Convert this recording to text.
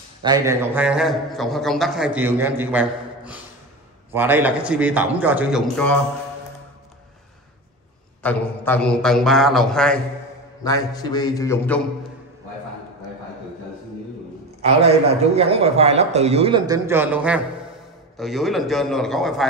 Đây đèn cầu thang ha, cầu công tắc hai chiều nha anh chị các bạn. Và đây là cái CB tổng cho sử dụng cho tầng 3 lầu 2. Đây CB sử dụng chung. Wifi từ trên xuống dưới luôn. Ở đây là chú gắn wifi lắp từ dưới lên trên trên luôn ha. Từ dưới lên trên luôn là có wifi.